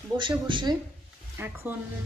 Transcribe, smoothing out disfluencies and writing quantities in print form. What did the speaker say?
বসে বসে এখন।